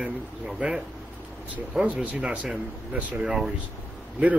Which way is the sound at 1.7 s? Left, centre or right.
Centre.